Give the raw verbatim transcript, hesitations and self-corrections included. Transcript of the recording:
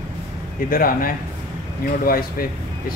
इधर आना है न्यू डिवाइस पे। इस।